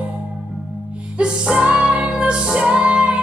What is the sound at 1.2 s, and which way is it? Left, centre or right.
Music, centre.